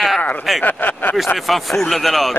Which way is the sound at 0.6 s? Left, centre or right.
Left.